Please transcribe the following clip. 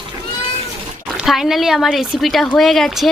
Finally আমার রেসিপিটা হয়ে গেছে।